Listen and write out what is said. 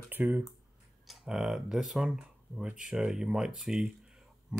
To this one, which you might see.